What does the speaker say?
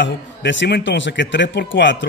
Decimos entonces que 3 por 4